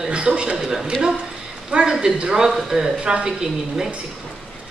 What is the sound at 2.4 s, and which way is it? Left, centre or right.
A woman's voice, centre.